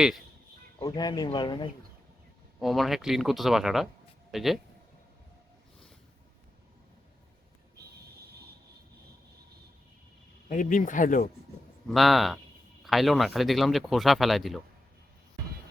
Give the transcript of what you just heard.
ওখানে ডিম পারবে নাকি? ও মনে হয় ক্লিন করতেছে বাসাটা, এই যে। নাকি ডিম খাইলো? না, খাইলো না, খালি দেখলাম যে খোসা ফেলাই দিল।